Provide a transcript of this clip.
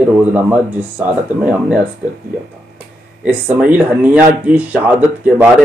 रोज़नामा जसारत में हमने अर्ज़ कर दिया था। इस्माइल हनिया की शहादत के बारे।